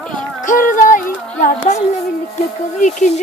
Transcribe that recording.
Karı daha iyi. Ya benle birlikte karı ikinci.